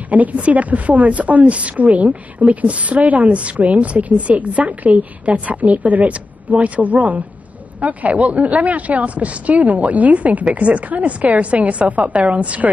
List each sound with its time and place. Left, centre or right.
0.1 s a woman's voice: right